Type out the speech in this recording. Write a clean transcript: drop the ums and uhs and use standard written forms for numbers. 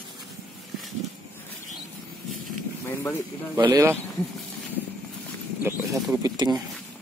Main balik kita. Baliklah. Dapat satu kepiting.